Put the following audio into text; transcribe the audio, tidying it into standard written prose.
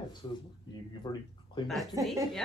So you've already claimed That's me, yeah.